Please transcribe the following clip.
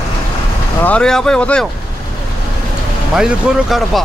6:50 ఉదయం మైదుకూరు కడప.